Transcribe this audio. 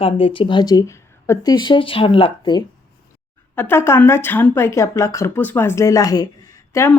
कांद्याची भाजी अतिशय छान लागते. आता कांदा छानपैकी आपला खरपूस भाजलेला आहे.